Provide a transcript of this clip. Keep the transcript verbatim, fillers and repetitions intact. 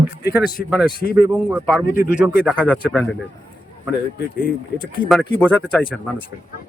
এখানে শিব মানে শিব এবং পার্বতী দুজনকেই দেখা যাচ্ছে প্যান্ডেলে, মানে এ- এই- এটা কি মানে কি বোঝাতে চাইছেন মানুষকে?